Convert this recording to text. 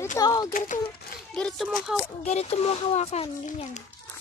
Ganito, ganito mo hawakan. Ganyan.